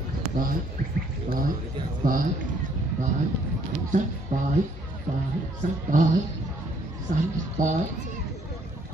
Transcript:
5 5 5 5 3 5 5 3 5 3 5.